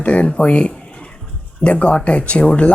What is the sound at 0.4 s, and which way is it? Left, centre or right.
Speech, left.